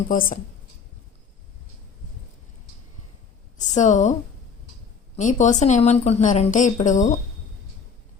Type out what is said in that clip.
Person. So మీ person ఏమనుకుంటున్నారంటే ఇప్పుడు